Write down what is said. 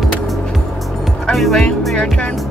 Are you waiting for your turn?